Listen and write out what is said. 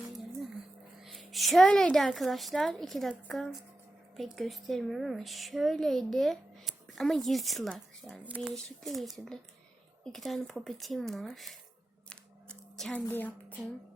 Şöyleydi arkadaşlar. 2 dakika. Pek göstermiyorum ama şöyleydi. Ama yırtıldı. Yani bir şekilde yırtıldı. İki tane popetim var. Kendi yaptım.